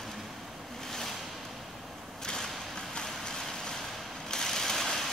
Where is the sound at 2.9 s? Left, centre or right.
Centre.